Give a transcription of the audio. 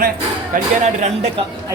കഴിക്കാനായിട്ട് രണ്ട്.